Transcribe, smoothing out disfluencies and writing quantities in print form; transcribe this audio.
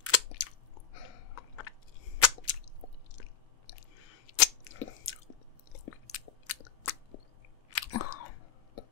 (no speech)